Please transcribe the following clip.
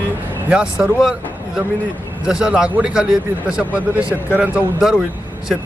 ह्या सर्व जमिनी जशा लागवडीखाली येतील तशा पद्धतीने शेतकऱ्यांचा उद्धार होईल.